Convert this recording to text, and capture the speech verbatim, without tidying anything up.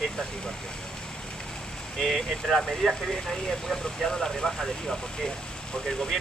Esta situación. Eh, entre las medidas que vienen ahí es muy apropiado la rebaja del I V A. ¿Por qué? Porque el gobierno